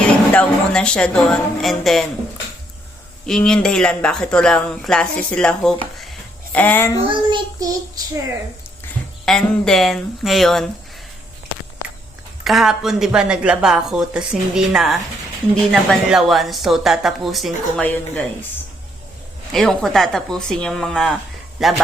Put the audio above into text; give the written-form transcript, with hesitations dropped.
Rin daw muna siya doon. And then, yun yung dahilan bakit walang klase sila Hope. School ni teacher. And then, ngayon, kahapon 'di ba naglaba ako, tas hindi na banlawan, so tatapusin ko ngayon, guys. Ngayon ko tatapusin yung mga laba.